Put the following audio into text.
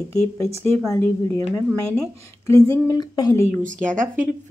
कि पिछले वाले वीडियो में मैंने क्लींजिंग मिल्क पहले यूज़ किया था, फिर।